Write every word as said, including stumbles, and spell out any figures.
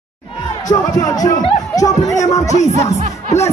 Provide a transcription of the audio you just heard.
Jump, jump, jump. Jump in the name of Jesus. Bless.